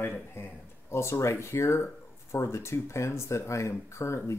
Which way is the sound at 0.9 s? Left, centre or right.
Left.